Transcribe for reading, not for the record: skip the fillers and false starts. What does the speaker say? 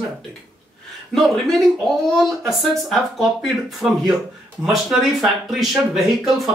I have taken. Now remaining all assets I have copied from here. Machinery, factory shed, vehicle,